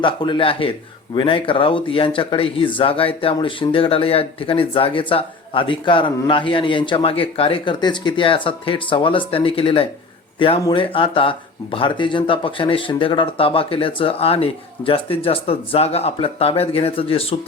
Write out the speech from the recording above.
दाखवलेले आहेत. विनायक राऊत यांच्याकडे ही जागा आहे, त्यामुळे शिंदे गटाला या ठिकाणी जागेचा अधिकार नाही आणि यांच्या मागे कार्यकर्तेच किती आहे असा थेट सवालच त्यांनी केलेला आहे. त्यामुळे आता भारतीय जनता पक्षाने शिंदेगटावर ताबा केल्याचं आणि जास्तीत जास्त जागा आपल्या ताब्यात घेण्याचं जे सूत्र.